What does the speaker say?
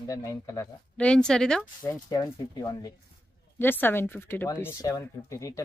Nine colour. Range sir ಇದು? Range 750 only. Just 750 only rupees. 750 retail.